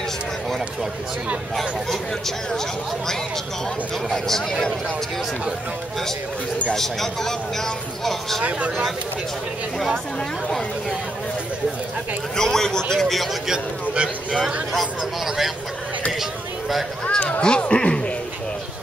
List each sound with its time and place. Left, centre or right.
1.6 s speech: centre
4.1 s speech: centre
6.7 s speech: centre
8.4 s speech: right
12.4 s speech: centre
13.9 s speech: right
15.2 s speech: centre
17.4 s speech: left